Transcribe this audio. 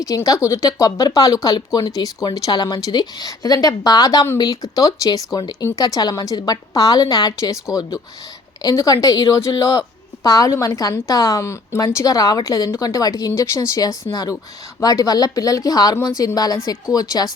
మీకు ఇంకా కుదిరితే కొబ్బరి పాలు కలుపుకొని తీసుకోండి, చాలా మంచిది. లేదంటే బాదాం మిల్క్తో చేసుకోండి, ఇంకా చాలా మంచిది. బట్ పాలను యాడ్ చేసుకోవద్దు, ఎందుకంటే ఈ రోజుల్లో పాలు మనకి అంత మంచిగా రావట్లేదు. ఎందుకంటే వాటికి ఇంజెక్షన్స్ చేస్తున్నారు, వాటి వల్ల పిల్లలకి హార్మోన్స్ ఇన్బ్యాలెన్స్ ఎక్కువ వచ్చేస్తుంది.